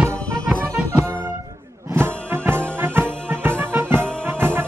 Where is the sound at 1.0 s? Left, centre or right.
Right.